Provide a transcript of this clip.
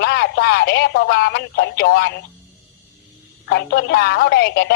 มาช้าเด้ เพราะว่ามันสัญจร คันเพิ่นท่าเฮาได้ก็ได